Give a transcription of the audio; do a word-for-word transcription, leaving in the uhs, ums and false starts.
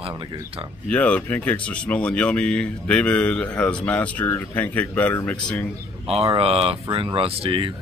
Having a good time. Yeah, the pancakes are smelling yummy. David has mastered pancake batter mixing. Our uh, friend Rusty.